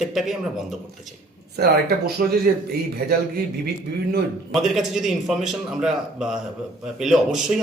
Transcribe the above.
প্রত্যেকটাকেই আমরা বন্ধ করতে চাই। স্যার, আরেকটা প্রশ্ন হচ্ছে যে এই ভেজাল কি বিভিন্ন আমাদের কাছে যদি ইনফরমেশন আমরা পেলে অবশ্যই।